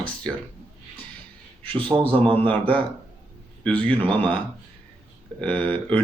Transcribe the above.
İstiyorum. Şu son zamanlarda üzgünüm ama.